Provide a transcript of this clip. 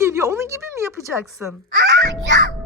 Geliyor. Onun gibi mi yapacaksın?